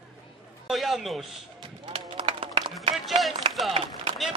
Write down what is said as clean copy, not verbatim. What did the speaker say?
Janusz. Zwycięzca! Nie.